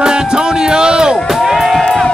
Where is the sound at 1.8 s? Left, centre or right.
Centre.